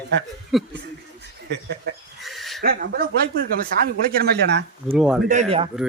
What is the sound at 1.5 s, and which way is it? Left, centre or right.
Speech, right.